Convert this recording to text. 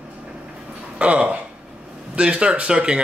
Oh, they start soaking